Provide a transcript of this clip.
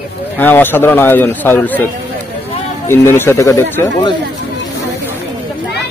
হ্যাঁ, অসাধারণ আয়োজন। সাইরুল শেখ ইন্দোনেশিয়া থেকে দেখছে।